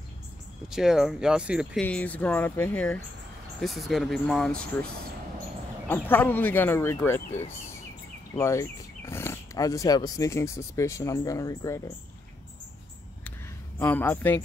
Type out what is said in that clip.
But yeah, y'all see the peas growing up in here? This is going to be monstrous. I'm probably going to regret this. Like, I just have a sneaking suspicion I'm going to regret it. I think